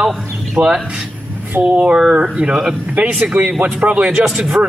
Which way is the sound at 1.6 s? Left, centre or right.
Right.